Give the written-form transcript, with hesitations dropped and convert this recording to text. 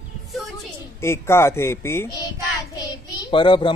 શુચિ. એકાધેપી. એકાધેપી. પરબ્રહ્મ.